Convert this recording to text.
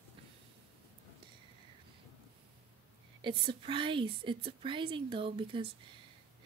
It's surprise. It's surprising though because.